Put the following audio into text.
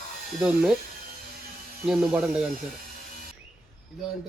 ഇതൊന്ന് ഇനി ഒന്നും പാടുണ്ട് കാണിച്ചു തരാം. ഇതാണ്.